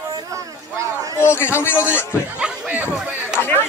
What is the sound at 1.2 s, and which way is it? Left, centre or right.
Speech, left.